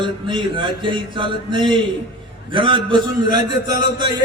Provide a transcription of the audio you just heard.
चालत नाही, राज्यही चालत नाही. घरात बसून राज्य चालवता.